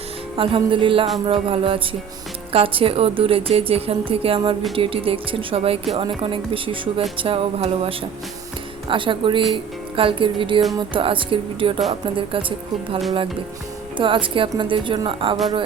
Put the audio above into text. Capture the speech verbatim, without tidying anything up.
আলহামদুলিল্লাহ, আমরাও ভালো আছি। কাছে ও দূরে যে যেখান থেকে আমার ভিডিওটি দেখছেন সবাইকে অনেক অনেক বেশি শুভেচ্ছা ও ভালোবাসা। আশা করি কালকের ভিডিওর মতো আজকের ভিডিওটাও আপনাদের কাছে খুব ভালো লাগবে। তো আজকে আপনাদের জন্য আবারও।